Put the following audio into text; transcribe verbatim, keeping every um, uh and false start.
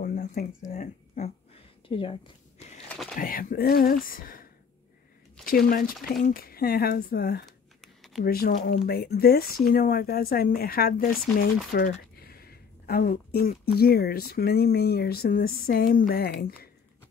Nothing's in it. Oh, too dark. I have this. Too much pink. It has the original old bag. This, you know what, guys? I had this made for uh, years, many, many years, in the same bag.